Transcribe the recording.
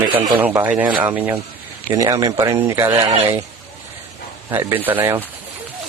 May kanto ng bahay na yun, amin yun. Yun ay amin pa rin kaya nga ay naibenta na yun.